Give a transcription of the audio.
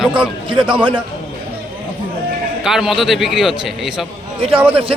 Local ক্ষীরের দাম হয় না। কার মদতে বিক্রি হচ্ছে এইসব? এটা আমাদের।